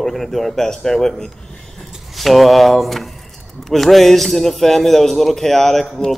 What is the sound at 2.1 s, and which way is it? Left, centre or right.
A man's voice, centre.